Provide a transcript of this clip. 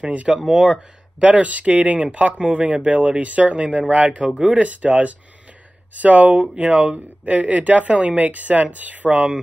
He's got more better skating and puck moving ability, certainly than Radko Gudas does. So, you know, it definitely makes sense from